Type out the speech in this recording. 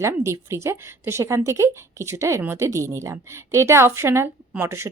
Deep ফ্রিজে, তো সেখান থেকেই কিছুটা এর মধ্যে দিয়ে নিলাম। তো এটা অপশনাল, মটরশুঁটি।